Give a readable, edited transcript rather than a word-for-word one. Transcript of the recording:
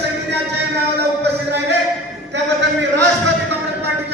संख्येने आजच्या या मेळाव्याला उपस्थित राहिले, त्याबद्दल मी राष्ट्रवादी काँग्रेस पार्टीच्या.